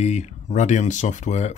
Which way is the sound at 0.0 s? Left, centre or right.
Left.